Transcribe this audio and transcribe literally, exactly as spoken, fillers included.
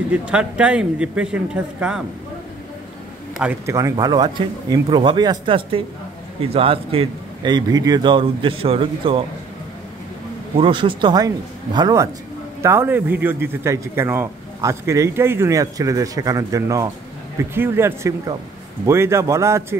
The third time the patient has come. আগের থেকে অনেক ভালো আছে, ইমপ্রুভ হবে আস্তে আস্তে। কিন্তু আজকে এই ভিডিও দেওয়ার উদ্দেশ্য, রোগী তো পুরো সুস্থ হয়নি, ভালো আছে, তাহলে ভিডিও দিতে চাইছি কেন? আজকের এইটাই জুনিয়র ছেলেদের শেখানোর জন্য। পিকিউলিয়ার সিমটম, বইয়ে যা বলা আছে।